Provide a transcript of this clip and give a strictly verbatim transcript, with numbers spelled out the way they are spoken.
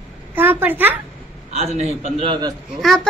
कहाँ पर था? आज नहीं, पंद्रह अगस्त को। हाँ।